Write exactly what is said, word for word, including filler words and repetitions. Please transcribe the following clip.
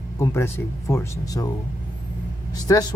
compressive force. So stress.